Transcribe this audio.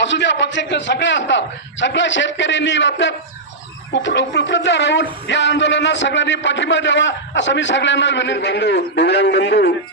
असू द्या, पक्ष सगळे असतात. सगळ्या शेतकऱ्यांनी आपल्या उपलब्ध राहून या आंदोलनात सगळ्यांनी पाठिंबा द्यावा असं मी सगळ्यांना विनंती. बंधू, दिव्यांग बंधू.